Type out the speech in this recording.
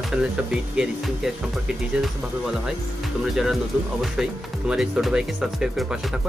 চ্যানেলে সব beauty care, skin care সম্পর্কে ডিটেলস ভাবে বলা হয়। তোমরা যারা নতুন অবশ্যই তোমার এই ছোটো ভাইকে সাবস্ক্রাইব করে পাশে থাকো।